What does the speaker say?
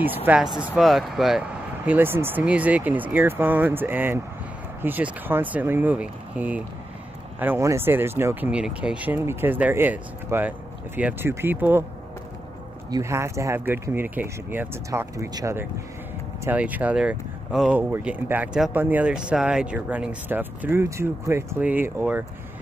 He's fast as fuck, but he listens to music in his earphones and he's just constantly moving. I don't want to say there's no communication, because there is, but if you have two people, you have to have good communication. You have to talk to each other, tell each other, oh, we're getting backed up on the other side, you're running stuff through too quickly, or